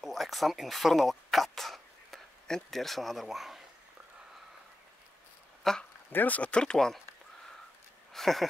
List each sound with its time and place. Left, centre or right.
0.0 s speech: centre
5.6 s speech: centre
6.1 s speech: left; by 7.0 s centre
8.1 s speech: centre